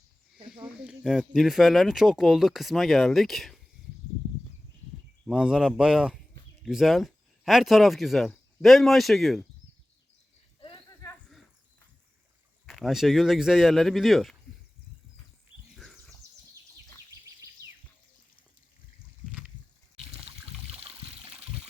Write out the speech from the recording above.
Evet, nilüferlerin çok olduğu kısma geldik. Manzara baya güzel. Her taraf güzel. Değil mi Ayşegül? Evet hocam. Ayşegül de güzel yerleri biliyor.